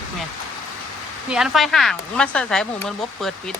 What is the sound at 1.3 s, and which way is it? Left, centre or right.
Speech, centre.